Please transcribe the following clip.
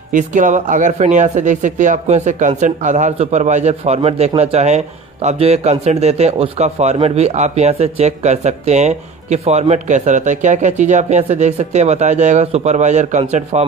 इसके अलावा अगर फ्रेंड यहाँ से देख सकते हैं आपको यहाँ से कंसेंट आधार सुपरवाइजर फॉर्मेट देखना चाहें तो आप जो ये कंसेंट देते हैं उसका फॉर्मेट भी आप यहाँ से चेक कर सकते हैं कि फॉर्मेट कैसा रहता है, क्या क्या चीज़ें आप यहाँ से देख सकते हैं। बताया जाएगा supervisor consent form.